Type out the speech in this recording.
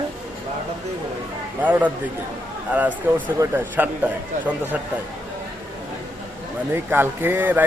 12টার দিকে। আর আজকে উঠছে কয়টায়? 7টায়, সন্ধ্যা 7টায়। মানে কালকে।